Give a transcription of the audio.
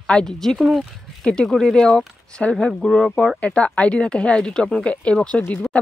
ID, যিকোনো কেটেগৰীৰে হওক, self help গ্ৰুপৰ এটা আইডি থাকে, সেই আইডিটো আপোনালোকে এই বক্সত দি দিব।